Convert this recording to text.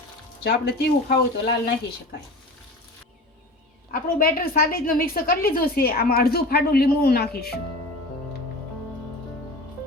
જો આપણે તીખું ખાવું તો લાલ નાખી શકાય. આપણું બેટર સારી રીતનું મિક્સ કરી લીધું છે. આમાં અડધું ફાડું લીંબુ નાખીશું.